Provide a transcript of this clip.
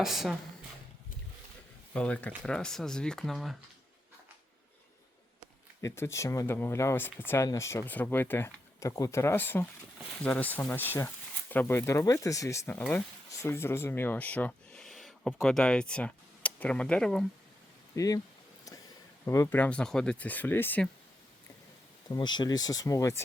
Тераса, велика тераса з вікнами. І тут ще ми домовлялися спеціально, щоб зробити таку терасу. Зараз вона ще треба і доробити, звісно, але суть зрозуміла, що обкладається термодеревом і ви прям знаходитесь в лісі, тому що лісосмуга.